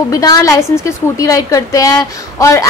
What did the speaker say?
बिना लाइसेंस के scooty ride करते हैं और।